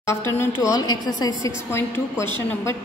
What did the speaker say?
Afternoon to all. Exercise 6.2, question number